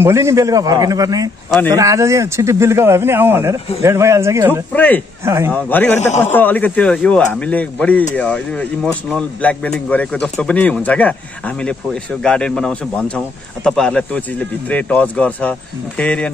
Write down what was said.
भोलि नि बेलुका फर्किनु पर्ने, तर आज चाहिँ छिटो बेलुका भए पनि आउँ भनेर भेट भइहाल्छ कि। थुप्रै घरिघरि त कस्तो अलिकति यो हामीले बढी यो इमोसनल ब्ल्याकमेलिङ गरेको जस्तो पनि हुन्छ क्या। हामीले यसो गार्डन बनाउँछौँ भन्छौँ, तपाईँहरूलाई त्यो चिजले भित्रै टच गर्छ फेरि।